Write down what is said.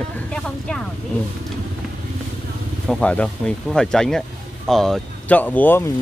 Theo phong trào tí. Ừ. Không phải đâu, mình cũng phải tránh đấy. Ở chợ búa mình.